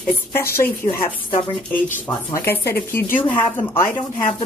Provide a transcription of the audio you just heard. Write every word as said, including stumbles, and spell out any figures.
especially if you have stubborn age spots. And like I said, if you do have them, I don't have them.